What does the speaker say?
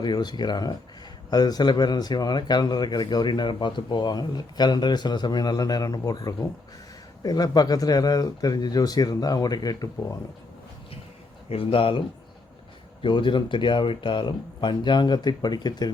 யோசிக்கிறாங்க. அது சில பேர் என்ன செய்வாங்கன்னா, கேலண்டர் இருக்கிற கௌரி நேரம் பார்த்து போவாங்க. கேலண்டரே சில சமயம் நல்ல நேரம்னு போட்டிருக்கும். இல்லை பக்கத்தில் யாராவது தெரிஞ்ச ஜோசியர் இருந்தால் அவங்கள்ட்ட கேட்டு போவாங்க. இருந்தாலும் ஜோதிடம் தெரியாவிட்டாலும் பஞ்சாங்கத்தை படிக்க.